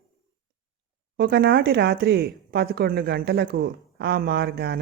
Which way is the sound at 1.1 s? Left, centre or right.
Right.